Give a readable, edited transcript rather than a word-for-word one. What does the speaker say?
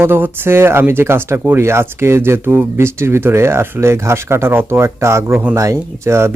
হচ্ছে আমি যে কাজটা করি, আজকে যেহেতু বৃষ্টির ভিতরে আসলে ঘাস কাটার অত একটা আগ্রহ নাই।